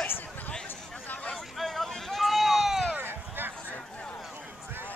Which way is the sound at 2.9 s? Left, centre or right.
Right.